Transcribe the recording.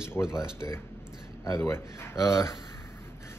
Or the last day. Either way.